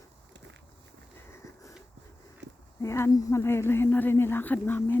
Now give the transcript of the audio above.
Ayan, malayo-layo na rin nilakad namin.